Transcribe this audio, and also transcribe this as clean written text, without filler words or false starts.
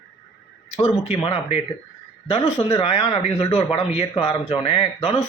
ஒரு முக்கியமான அப்டேட்டு. தனுஷ் வந்து ரயான் அப்படின்னு சொல்லிட்டு ஒரு படம் இயக்க ஆரம்பித்தோடனே தனுஷ்.